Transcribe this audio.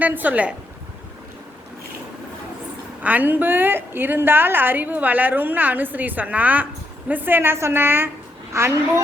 சொல்லு. அன்பு இருந்தால் அறிவு வளரும்னு அனுஸ்ரீ சொன்னா, மிஸ் என்ன சொன்ன? அன்பும்.